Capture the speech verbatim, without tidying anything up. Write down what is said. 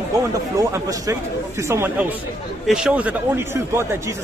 Go on the floor and prostrate to someone else. It shows that the only true God that Jesus